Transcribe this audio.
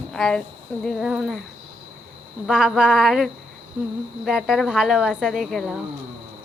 আর দিলাম না, বাবার বেটার ভালোবাসা দেখে নাও।